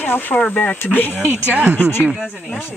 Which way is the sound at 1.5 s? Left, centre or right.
Right.